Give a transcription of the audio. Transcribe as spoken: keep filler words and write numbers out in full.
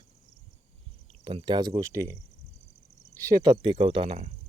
पण त्याच गोष्टी शेतात पिकवताना.